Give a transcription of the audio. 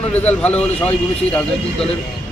Result ভালো হলে সবাই বলবে সেই রাজনৈতিক দলের।